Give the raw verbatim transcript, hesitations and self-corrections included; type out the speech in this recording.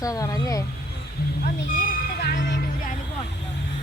കാണാല്ലേ? അത് നേരിട്ട് കാണുന്നതിന്റെ ഒരു അനുഭവം ഉണ്ടല്ലോ.